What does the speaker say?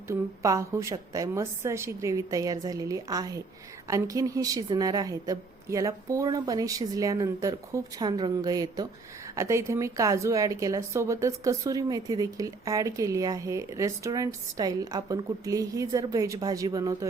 तुम्ही पाहू शकताय, मस्त अशी ग्रेव्ही तयार झालेली आहे. आणखीन ही शिजणार आहे, तर याला पूर्णपणे शिजल्यानंतर खूप छान रंग येतो. आता इथे मी काजू ॲड केला, सोबतच कसुरी मेथी देखील ॲड केली आहे. रेस्टॉरंट स्टाईल आपण कुठलीही जर व्हेज भाजी बनवतोय.